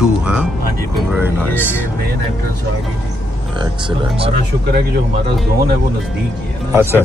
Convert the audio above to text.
2 हाँ? हाँ जी, very nice. ये मेन एंट्रेंस आ गई जी। एक्सीलेंट। हमारा शुक्र है कि जो हमारा जोन है वो नज़दीक ही है ना। अच्छा।